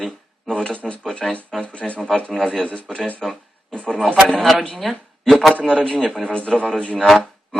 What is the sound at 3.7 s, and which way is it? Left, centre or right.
Speech, left.